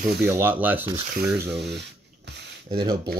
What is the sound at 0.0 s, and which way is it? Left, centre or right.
Speech, right.